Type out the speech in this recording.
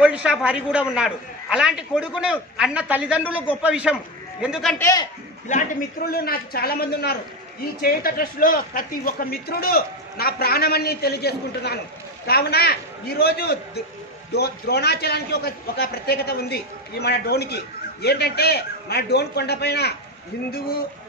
Gold shop Hari కూడా ఉన్నాడు. అలాంటి కొడుకును అన్న తల్లిదండ్రులు గొప్ప విషయం. ఎందుకంటే ఇలాంటి మిత్రులు నాకు చాలా మంది ఉన్నారు. ఈ చేయూత ట్రస్ట్లో ప్రతి ఒక్క మిత్రుడు నా ప్రాణమని తెలియజేసుకుంటున్నాను. కావున ఈరోజు ద్రోణాచలానికి ఒక ప్రత్యేకత ఉంది ఈ మన డోన్కి. ఏంటంటే మన డోన్ కొండపైన హిందువు,